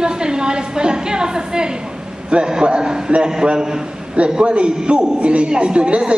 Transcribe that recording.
No has terminado la escuela, ¿qué vas a hacer, hijo? La escuela, la escuela, la escuela y tú, y tu iglesia.